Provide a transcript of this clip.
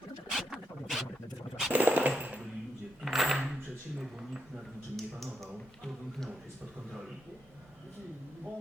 Byli ludzie, którzy pędzili przed siebie, bo nikt nad niczym nie panował. To wymknęło się spod kontroli.